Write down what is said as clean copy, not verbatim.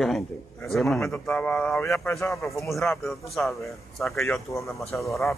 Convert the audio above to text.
Gente. En ese momento había personas, pero fue muy rápido, tú sabes. O sea que ellos actúan demasiado rápido.